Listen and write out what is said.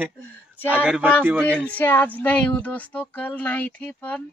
अगरबत्ती 4-5 दिन से आज नहीं हूँ दोस्तों, कल नहीं थी पर।